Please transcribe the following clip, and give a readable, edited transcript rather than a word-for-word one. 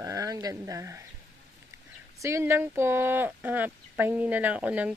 Ang ganda. So, yun lang po. Pahingi na lang ako ng